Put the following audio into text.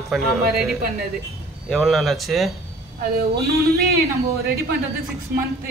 ஆமா, ரெடி பண்ணது. எவ்வளோ நாள் ஆச்சு? அது ஒன்று ஒன்றுமே நம்ம ரெடி பண்ணுறதுக்கு 6 மந்த்.